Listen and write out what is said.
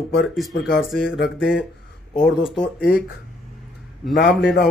ऊपर इस प्रकार से रख दें। और दोस्तों एक नाम लेना।